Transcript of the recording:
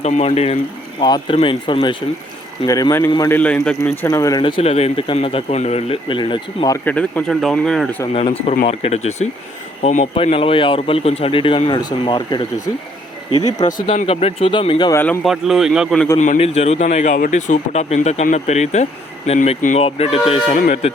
మండి మాత్రమే ఇన్ఫర్మేషన్. ఇంకా రిమైనింగ్ మండీల్లో ఇంతకు మించిన వెళ్ళండొచ్చు, లేదా ఇంతకన్నా తక్కువ వెళ్ళండొచ్చు. మార్కెట్ అయితే కొంచెం డౌన్గానే నడుస్తుంది. అనంతపురం మార్కెట్ వచ్చేసి ఓ 30, 40, 50 రూపాయలు కొంచెం అటు ఇటుగానే నడుస్తుంది మార్కెట్ వచ్చేసి. ఇది ప్రస్తుతానికి అప్డేట్. చూద్దాం, ఇంకా వేలంపాట్లు ఇంకా కొన్ని కొన్ని మండీలు జరుగుతున్నాయి కాబట్టి సూపర్ టాప్ ఇంతకన్నా పెరిగితే నేను మీకు ఇంకో అప్డేట్ అయితే ఇస్తాను. మీరు.